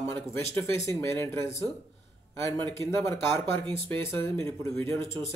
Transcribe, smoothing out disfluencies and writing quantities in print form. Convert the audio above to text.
మనకు west facing main entrance. And మన కింద మన car parking space అనేది మీరు ఇప్పుడు వీడియోలో చూసారు.